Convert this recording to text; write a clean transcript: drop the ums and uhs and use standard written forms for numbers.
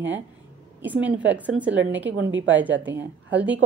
हैं। इसमें इन्फेक्शन से लड़ने के गुण भी पाए जाते हैं। हल्दी को।